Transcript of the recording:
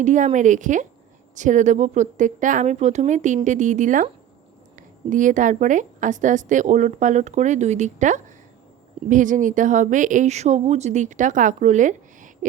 মিডিয়ামে রেখে ছেড়ে দেবো প্রত্যেকটা। আমি প্রথমে তিনটে দিয়ে দিলাম, দিয়ে তারপরে আস্তে আস্তে ওলট পালট করে দুই দিকটা ভেজে নিতে হবে। এই সবুজ দিকটা কাঁকরোলের।